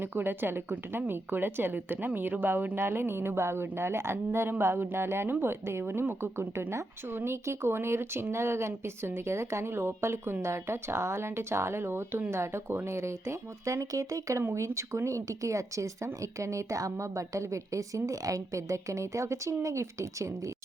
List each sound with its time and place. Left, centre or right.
0.0 s a woman's voice: right